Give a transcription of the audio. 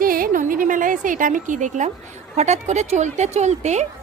যে নন্দিনী মেলায় এসে এটা আমি কি দেখলাম, হঠাৎ করে চলতে চলতে।